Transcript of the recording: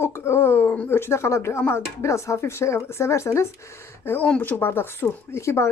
O ölçüde kalabilir ama biraz hafif şey severseniz 10,5 bardak su, 2